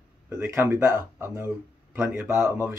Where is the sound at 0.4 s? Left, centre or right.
Right.